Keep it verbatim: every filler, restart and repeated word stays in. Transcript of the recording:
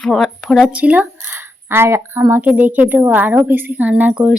ফোড়াচ্ছিল, আর আমাকে দেখে তো আরও বেশি কান্না করছে।